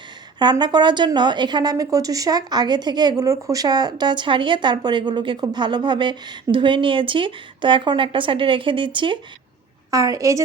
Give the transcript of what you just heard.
রান্না করার জন্য এখানে আমি কচু শাক আগে থেকে এগুলোর খোসাটা ছাড়িয়ে তারপর এগুলোকে খুব ভালোভাবে ধুয়ে নিয়েছি। তো এখন একটা সাইডে রেখে দিচ্ছি। আর এই যে